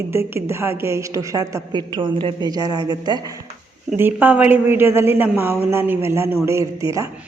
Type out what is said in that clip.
ಇದ್ದಕ್ಕಿದ್ದ ಹಾಗೆ ಇಷ್ಟು ಹುಷಾರು ತಪ್ಪಿಟ್ರು ಅಂದರೆ ಬೇಜಾರಾಗುತ್ತೆ. ದೀಪಾವಳಿ ವಿಡಿಯೋದಲ್ಲಿ ನಮ್ಮ ಮಾವನ ನೀವೆಲ್ಲ ನೋಡೇ ಇರ್ತೀರ.